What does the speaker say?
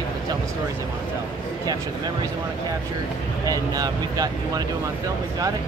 People to tell the stories they want to tell, capture the memories they want to capture, and we've got, if you want to do them on film, we've got it.